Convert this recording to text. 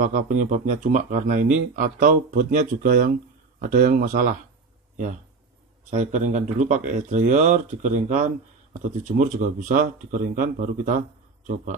Apakah penyebabnya cuma karena ini atau botnya juga yang ada yang masalah ya. Saya keringkan dulu pakai hair dryer, dikeringkan atau dijemur juga bisa, dikeringkan baru kita coba.